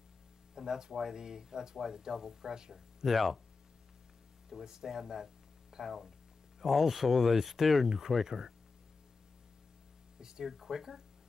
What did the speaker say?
And that's why the double pressure. Yeah. To withstand that pound. Also, they steered quicker. They steered quicker?